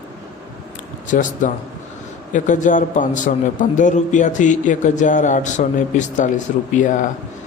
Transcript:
જસદણ 1515 રૂપિયાથી 1845 રૂપિયા.